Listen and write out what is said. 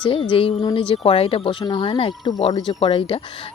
যেই উনুনে যে কড়াইটা বসানো হয় না, একটু বড় যে কড়াইটা,